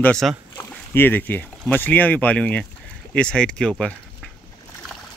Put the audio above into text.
सुंदर सा। ये देखिए मछलियाँ भी पाली हुई हैं इस हाइट के ऊपर।